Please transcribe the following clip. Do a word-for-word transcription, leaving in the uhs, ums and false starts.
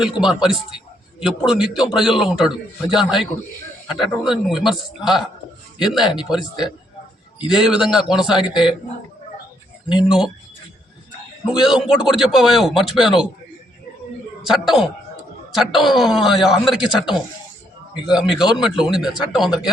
సునీల్ కుమార్ పరిస్థితి. ఎప్పుడు నిత్యం ప్రజల్లో ఉంటాడు, ప్రజానాయకుడు. అటు నువ్వు విమర్శిస్తా ఏందా నీ పరిస్థితి? ఇదే విధంగా కొనసాగితే నిన్ను, నువ్వేదో ఇంకోటి కూడా చెప్పావా, మర్చిపోయాను. చట్టం చట్టం అందరికీ చట్టం, మీ మీ గవర్నమెంట్లో ఉండింది చట్టం అందరికీ.